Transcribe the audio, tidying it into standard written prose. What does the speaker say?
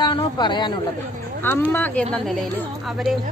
ആണോ പറയാനുള്ളത്? അമ്മ എന്ന നിലയിൽ അവരെ.